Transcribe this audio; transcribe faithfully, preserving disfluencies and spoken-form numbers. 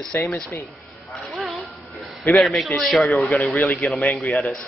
The same as me. Well, We better make this short or we're going to really get them angry at us.